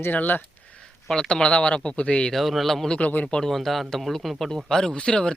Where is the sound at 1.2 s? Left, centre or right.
Left.